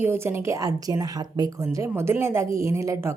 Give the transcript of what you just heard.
ಯೋಜನೆಗೆ ಅರ್ಜಿಯನ್ನು ಹಾಕಬೇಕು ಅಂದರೆ ಮೊದಲನೇದಾಗಿ ಏನೆಲ್ಲ.